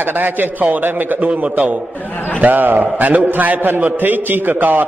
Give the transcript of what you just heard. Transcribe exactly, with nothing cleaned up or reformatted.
កដាចេះថោដែរ មិនក៏ដួលម៉ូតូ។ តើអនុថែផិនវុធីជិះកក។